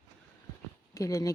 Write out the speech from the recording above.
Gelene.